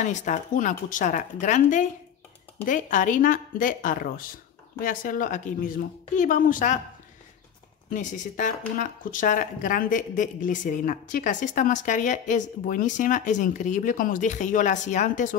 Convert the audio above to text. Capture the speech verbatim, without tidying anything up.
Necesitar una cuchara grande de harina de arroz. Voy a hacerlo aquí mismo. Y vamos a necesitar una cuchara grande de glicerina. Chicas, esta mascarilla es buenísima, es increíble. Como os dije, yo la hacía antes.